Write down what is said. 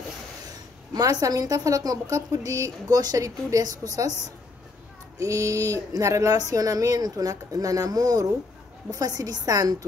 Mas ami N ta fala kuma bu ka pudi gosta di tudu es kusas, i na relasionamentu, na namoru, bu fasi di santu.